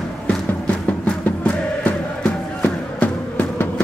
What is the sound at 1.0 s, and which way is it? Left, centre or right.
Music, centre.